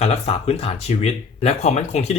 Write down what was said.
การรักษาพื้นฐานชีวิต และความมั่นคงที่